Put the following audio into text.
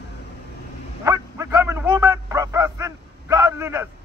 With becoming women professing godliness.